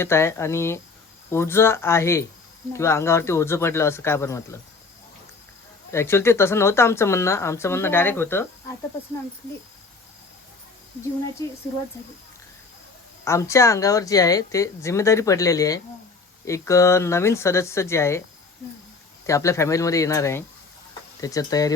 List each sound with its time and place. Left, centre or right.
0.0 s speech: centre
5.9 s speech: centre
11.4 s speech: centre
13.2 s speech: centre
19.2 s speech: centre